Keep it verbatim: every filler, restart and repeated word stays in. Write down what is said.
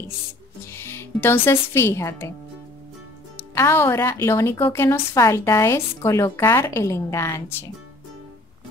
Entonces fíjate, ahora lo único que nos falta es colocar el enganche.